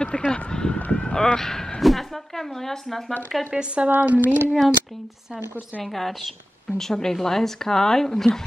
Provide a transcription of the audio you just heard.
Tā kā, oh. Esmu atpakaļ mājās un esmu atpakaļ pie savām mīļajām princesēm, kuras vienkārši man šobrīd laiza kāju. Viņām.